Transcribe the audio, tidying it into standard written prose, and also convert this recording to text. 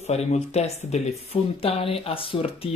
Faremo il test delle fontane assortite.